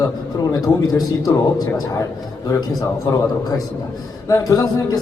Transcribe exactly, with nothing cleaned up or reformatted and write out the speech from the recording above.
프로그램에 도움이 될 수 있도록 제가 잘 노력해서 걸어가도록 하겠습니다. 그다음에 교장 선생님께서.